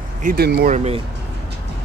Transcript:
He did more than me.